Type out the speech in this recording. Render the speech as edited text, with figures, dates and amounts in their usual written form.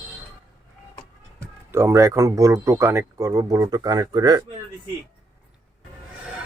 তো আমরা এখন ব্লুটুথ কানেক্ট করব। ব্লুটুথ কানেক্ট করে।